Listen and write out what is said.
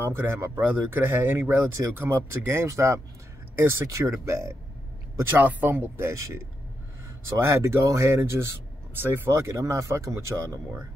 Could have had my brother, could have had any relative come up to GameStop and secure the bag. But y'all fumbled that shit. So I had to go ahead and just say, fuck it, I'm not fucking with y'all no more.